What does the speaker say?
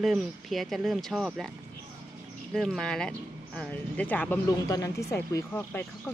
เริ่มเพี้ยจะเริ่มชอบแล้ว เริ่มมาแล้ว เดี๋ยวจ๋าบำรุงตอนนั้นที่ใส่ปุ๋ยคอกไปเขาก็